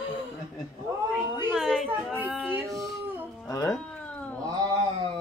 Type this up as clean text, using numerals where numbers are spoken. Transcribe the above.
Oh my gosh. A ver. Wow.